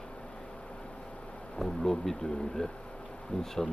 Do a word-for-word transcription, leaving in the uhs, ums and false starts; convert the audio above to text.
O lobi de öyle. İnsanlar.